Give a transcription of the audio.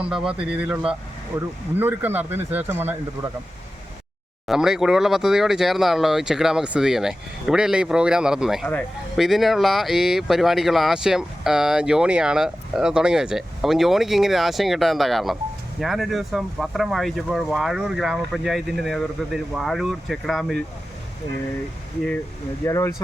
ഉണ്ടാവാത്ത രീതിയിലുള്ള ഒരു മുന്നൊരുക്കം നടത്തിയതിന് ശേഷമാണ് ഇതിന്റെ തുടക്കം. നമ്മുടെ ഈ കുടിവെള്ള പദ്ധതിയോട് ചേർന്നാണല്ലോ ഈ ചെക്ക് ഡാമൊക്കെ സ്ഥിതി ചെയ്യുന്നത്. ഇവിടെയല്ലേ ഈ പ്രോഗ്രാം നടത്തുന്നത്? അതെ. അപ്പോൾ ഇതിനുള്ള ഈ പരിപാടിക്കുള്ള ആശയം ജോണിയാണ് തുടങ്ങി വെച്ചത്. അപ്പം ജോണിക്ക് ഇങ്ങനെ ഒരു ആശയം കിട്ടാൻ എന്താ കാരണം? ഞാനൊരു ദിവസം പത്രം വായിച്ചപ്പോൾ വാഴൂർ ഗ്രാമപഞ്ചായത്തിന്റെ നേതൃത്വത്തിൽ വാഴൂർ ചെക്ക് ഡാമിൽ ഈ ജലോത്സവം.